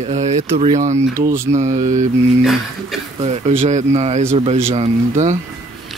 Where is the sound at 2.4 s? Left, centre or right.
Centre.